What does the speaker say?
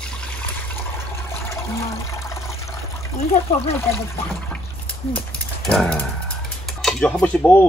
엄마, 물세포 발자됐다. 자, 이제 한 번씩 먹어.